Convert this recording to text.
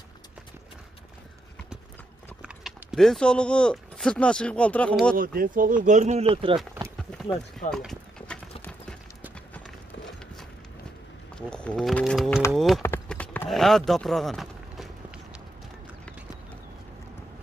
Ден соолугу сыртына чыгып калды, Рахмат. Ооба, ден соолугу көрүнүп эле турат, сыртына чыкканы. Охо. А, дапыраган.